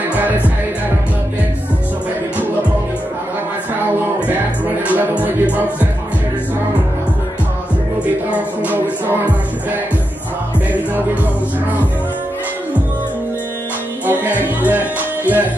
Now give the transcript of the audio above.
Gotta tell you that I'm up next, so baby pull up on me. I got my towel on, back running, loving when you broke, that's my favorite song. Remove your thongs, so know it's on, on your back. Baby, know we going strong. Okay, left, left.